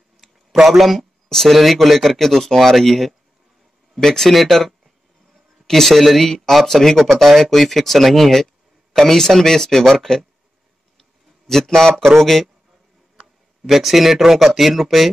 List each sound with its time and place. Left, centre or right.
0.6 s speech: centre
11.0 s a sound: centre
12.1 s speech: centre